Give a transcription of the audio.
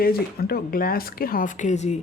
అంటే ఒక గ్లాస్కి హాఫ్ కేజీ.